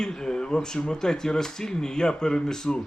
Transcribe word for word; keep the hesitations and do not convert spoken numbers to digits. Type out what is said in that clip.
Е, В общем, вот эти растільні я перенесу.